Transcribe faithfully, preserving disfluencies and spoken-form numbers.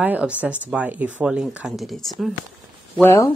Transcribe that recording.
Obsessed by a falling candidate? Mm. Well,